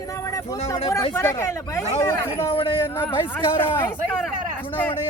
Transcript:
ಚುನಾವಣೆ ಬಹಿಷ್ಕಾರ. ನಾವು ಚುನಾವಣೆಯನ್ನ ಬಹಿಷ್ಕಾರ. ಚುನಾವಣೆಯ.